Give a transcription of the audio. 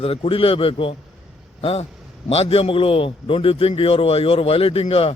ಕುಡಿಲೇಬೇಕು. ಮಾಧ್ಯಮಗಳು, don't you think you're violating?